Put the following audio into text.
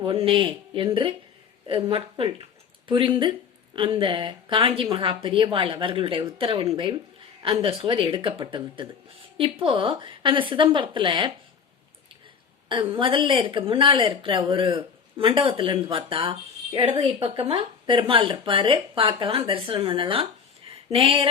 ஒன்னே என்று மக்கள் புரிந்து அந்த காஞ்சி மகா பெரியவாள் அவர்களுடைய உத்தரவின்படி அந்த சுவர் எடுக்கப்பட்டு விட்டது. இப்போ அந்த சிதம்பரத்துல முதல்ல இருக்க முன்னால இருக்கிற ஒரு மண்டபத்திலிருந்து பார்த்தா இடது பக்கமா பெருமாள் இருப்பாரு, பார்க்கலாம், தரிசனம் பண்ணலாம். நேரா.